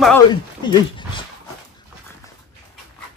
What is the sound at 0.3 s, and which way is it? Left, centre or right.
Speech, centre.